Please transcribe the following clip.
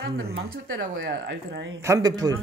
사람들은 망초대라고 해야 알더라. 담배풀.